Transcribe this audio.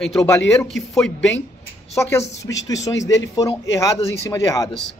Entrou o Balieiro, que foi bem, só que as substituições dele foram erradas em cima de erradas.